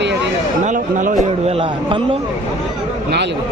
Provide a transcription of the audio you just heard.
47,000. పనులు? 4.